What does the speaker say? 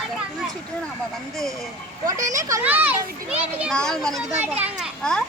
குளிச்சுட்டு நாம வந்து உடனே 4 மணிக்கு தான். ஆ?